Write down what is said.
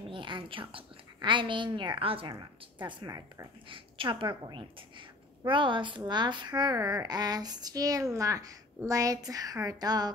Me and chuckled. "I mean your other mutt, the smart bird." Chopper grinned. Rose laughed harder as she led her dog.